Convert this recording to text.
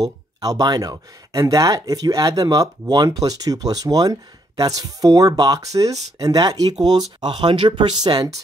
Albino. And that, if you add them up, 1 plus 2 plus 1, that's 4 boxes, and that equals 100%